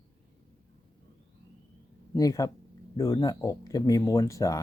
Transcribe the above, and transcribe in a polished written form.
นี่ครับดูหน้าอกจะมีมวลสาร